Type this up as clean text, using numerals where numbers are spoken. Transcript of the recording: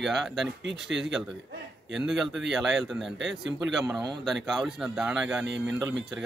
దాని పీక్ స్టేజ్కి వెళ్తుంది. ఎందుకు వెళ్తుంది, ఎలా వెళ్తుంది అంటే సింపుల్గా మనం దానికి కావాల్సిన దాణా కానీ మినరల్ మిక్చర్.